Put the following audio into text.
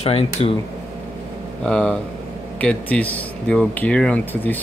Trying to get this little gear onto this.